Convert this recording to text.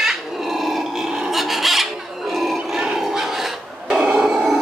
(no speech)